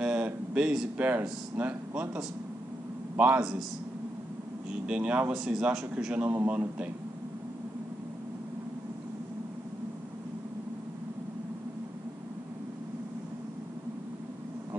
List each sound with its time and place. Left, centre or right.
0.0 s speech: centre
3.2 s a man's voice: centre
4.8 s a man's voice: centre